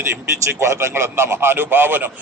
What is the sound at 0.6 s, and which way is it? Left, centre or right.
A man's voice, right.